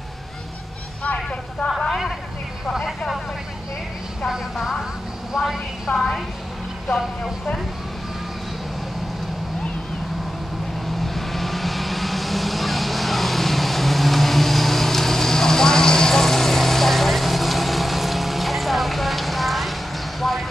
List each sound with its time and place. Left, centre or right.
1.0 s vehicle: centre
5.3 s a woman's voice: centre
5.9 s a woman's voice: centre
6.9 s speech: centre
11.0 s vehicle: centre